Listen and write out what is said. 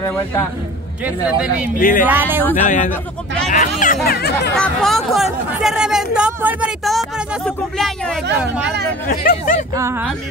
De vuelta. ¡Qué entretenimiento! Ya le gustó. No, ya no. Tampoco, se reventó pólvora y todo, pero no es su cumpleaños, Héctor. Ajá.